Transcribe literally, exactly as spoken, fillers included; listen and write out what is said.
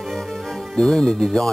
The room is designed.